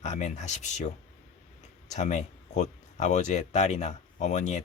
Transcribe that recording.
아멘 하십시오. 자매 곧 아버지의 딸이나 어머니의